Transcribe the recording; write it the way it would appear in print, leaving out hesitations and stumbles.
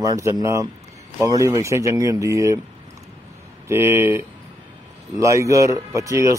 کمنٹ دینا۔ کامیڈی ہمیشہ ہی چنگی ہوندی اے۔ تے لائیگر 25 اگست۔